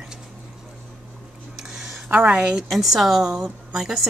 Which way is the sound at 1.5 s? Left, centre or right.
Centre.